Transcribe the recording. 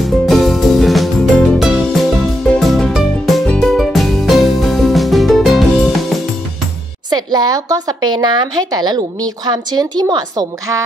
เสร็จแล้วก็สเปรย์น้ำให้แต่ละหลุมมีความชื้นที่เหมาะสมค่ะ